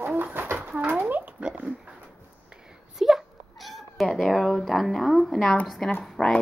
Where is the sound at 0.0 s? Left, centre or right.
Right.